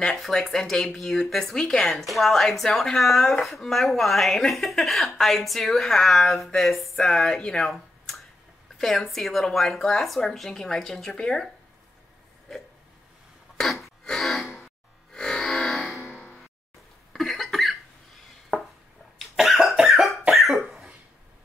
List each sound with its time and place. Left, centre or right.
0.1 s a woman's voice: centre
8.7 s a woman's voice: centre
13.6 s a sound: centre
14.0 s music: centre
17.1 s cough: centre
19.1 s cough: centre